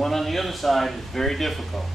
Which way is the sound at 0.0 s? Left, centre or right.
Centre.